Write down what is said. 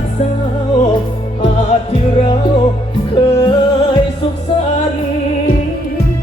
เศร้า อาจที่เราเคยสุขสันต์